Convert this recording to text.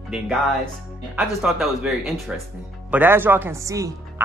than guys. I just thought that was very interesting. But as y'all can see,